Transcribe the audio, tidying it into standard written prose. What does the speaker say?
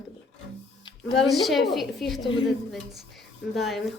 Зараз ще фіг хто буде дивитися. Да, я не.